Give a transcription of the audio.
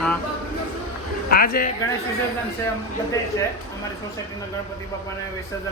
હા, આજે ગણેશ વિસર્જન છે, બધે છે. અમારી સોસાયટીના ગણપતિ બાપાને વિસર્જન.